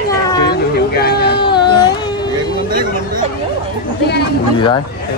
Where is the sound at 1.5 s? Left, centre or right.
Centre.